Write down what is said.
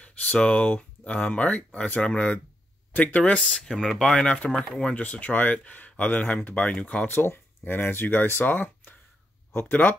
So, all right, I said I'm going to take the risk. I'm going to buy an aftermarket one just to try it, other than having to buy a new console. And as you guys saw, hooked it up.